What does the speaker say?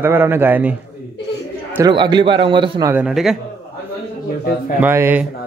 था पर आपने गाया नहीं। चलो अगली बार आऊँगा तो सुना देना, ठीक है? बाय।